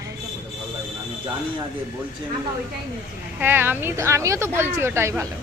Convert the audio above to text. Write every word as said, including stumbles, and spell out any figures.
এটা ভালো লাগবে না, আমি জানি, আগে বলছি আমি। আমরা ওইটাই নিয়েছিলাম। হ্যাঁ, আমি তো আমিও তো বলছি ওটাই ভালো।